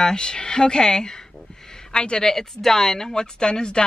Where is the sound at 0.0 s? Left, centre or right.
Centre.